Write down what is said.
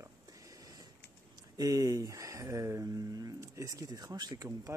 Et ce qui est étrange, c'est qu'on parle